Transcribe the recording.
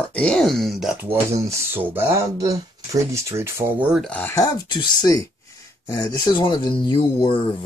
In, that wasn't so bad. Pretty straightforward. I have to say, this is one of the newer